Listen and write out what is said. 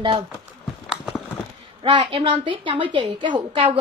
Đơn. Rồi em lên tiếp cho mấy chị cái hũ cao.